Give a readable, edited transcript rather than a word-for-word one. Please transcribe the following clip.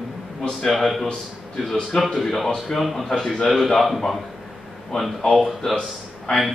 Muss der halt bloß diese Skripte wieder ausführen und hat dieselbe Datenbank und auch das ein